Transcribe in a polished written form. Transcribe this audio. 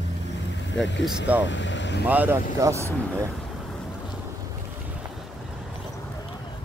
E aqui está, ó, Maracaçumé.